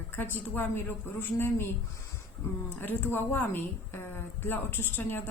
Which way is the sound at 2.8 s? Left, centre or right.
Left.